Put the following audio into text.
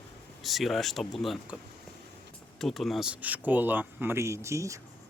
Всі решта будинки. Тут у нас школа мрій дій.